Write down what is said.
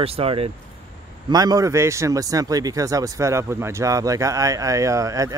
Started, my motivation was simply because I was fed up with my job. Like at